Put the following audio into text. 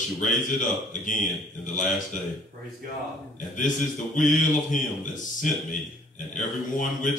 Shall raise it up again in the last day. Praise God. And this is the will of him that sent me, and every one which